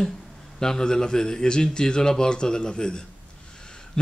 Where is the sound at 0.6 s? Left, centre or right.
Centre.